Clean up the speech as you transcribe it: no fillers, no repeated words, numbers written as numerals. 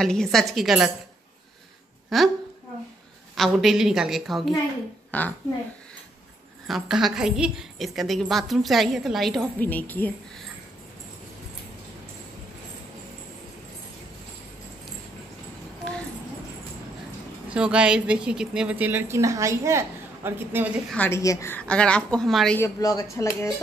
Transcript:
है, सच की गलत? हाँ, आप वो डेली निकाल के खाओगी? नहीं। हाँ। नहीं। आप कहाँ खाएगी? इसका देखिए बाथरूम से आई है तो लाइट ऑफ भी नहीं की है। सो गाइस देखिए कितने बजे लड़की नहाई है और कितने बजे खा रही है। अगर आपको हमारा ये ब्लॉग अच्छा लगे तो।